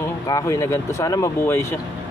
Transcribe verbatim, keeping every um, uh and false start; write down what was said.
kahoy na ganito. Sana mabuhay siya.